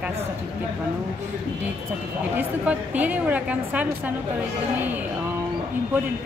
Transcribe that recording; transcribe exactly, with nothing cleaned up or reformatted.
Caste certificate भनौँ, death certificate, यस्तो कति धेरैवटा काम सानो सानो तर एकदमै इम्पोर्टेन्ट।